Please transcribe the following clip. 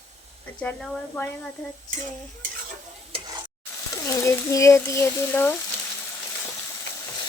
তো চলো আবার পরে কথা হচ্ছে। এই যে জিরে দিয়ে দিল।